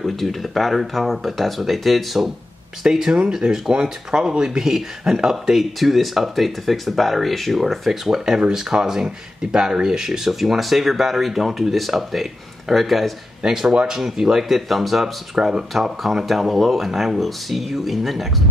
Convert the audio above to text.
Would do to the battery power, but that's what they did. So stay tuned. There's going to probably be an update to this update to fix the battery issue or to fix whatever is causing the battery issue. So if you want to save your battery, don't do this update. All right, guys, thanks for watching. If you liked it, thumbs up, subscribe up top, comment down below, and I will see you in the next one.